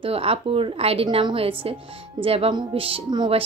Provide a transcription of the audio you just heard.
তো আপুর আইডির নাম হয়েছে জেবা।